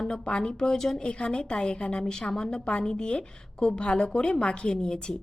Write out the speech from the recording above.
পানি প্রয়োজন এখানে, তাই এখানে আমি সামান্য পানি দিয়ে খুব ভালো করে মাখিয়ে নিয়েছি।